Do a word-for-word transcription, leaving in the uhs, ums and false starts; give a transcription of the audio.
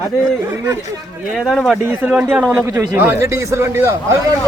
അത് ഈ ഏതാണ് വ- ഡീസൽ വണ്ടിയാണോ എന്നൊക്കെ ചോദിച്ചില്ലേ? ഡീസൽ വണ്ടി.